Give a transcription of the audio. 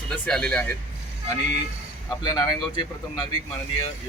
सदस्य आलेले आहेत आणि आपल्या नारायणगावचे प्रथम नागरिक माननीय.